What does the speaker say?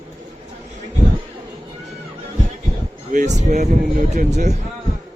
Waste വെയറിന് 305.